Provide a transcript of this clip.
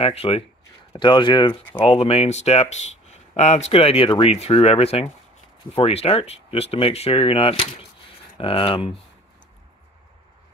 Actually, it tells you all the main steps. It's a good idea to read through everything before you start, just to make sure you're not